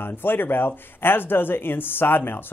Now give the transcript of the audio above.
inflator valve, as does it in side mount.